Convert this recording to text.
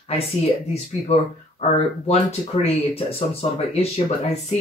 I see these people are want to create some sort of an issue, but I see